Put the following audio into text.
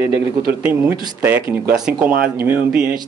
De Agricultura tem muitos técnicos, assim como a de meio ambiente.